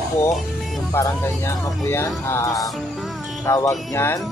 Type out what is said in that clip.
Po, yung parang ganyan, ano po yan, tawag niyan.